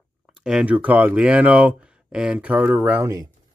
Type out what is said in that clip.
Andrew Cogliano, and Carter Rowney.